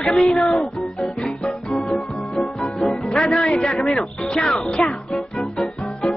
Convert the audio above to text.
Giacomino! Glad to know you, Giacomino. Ciao. Ciao.